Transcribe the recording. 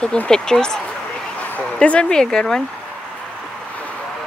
Taking pictures. This would be a good one.